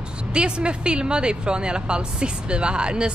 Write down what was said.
Det som jag filmade ifrån i alla fall sist vi var här. Ni